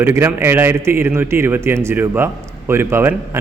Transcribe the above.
ഒരു ഗ്രാം 7225 രൂപ, ഒരു പവൻ.